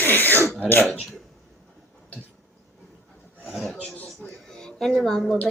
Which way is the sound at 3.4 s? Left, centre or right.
Centre.